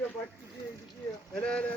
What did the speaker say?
Bak gidiyor gidiyor. Hele hele.